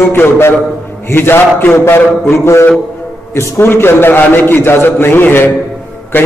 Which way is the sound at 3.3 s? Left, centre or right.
Left.